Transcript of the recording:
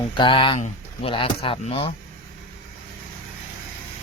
กลางเวลาขับเนาะ